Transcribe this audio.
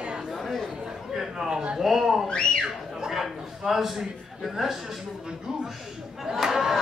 I'm getting all warm, I'm getting fuzzy, and that's just from the goose.